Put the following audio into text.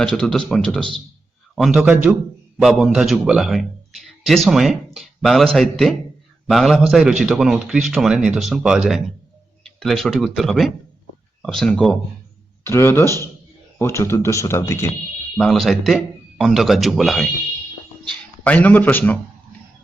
চতুর্দশ, পঞ্চদশ। অন্ধকার যুগ বা বন্ধ্যা যুগ বলা হয় যে সময়ে বাংলা সাহিত্যে বাংলা ভাষায় রচিত কোনো উৎকৃষ্ট মানের নিদর্শন পাওয়া যায়নি। তাহলে সঠিক উত্তর হবে অপশন গ, ত্রয়োদশ ও চতুর্দশ শতাব্দীকে বাংলা সাহিত্যে অন্ধকার যুগ বলা হয়। 5 নম্বর প্রশ্ন।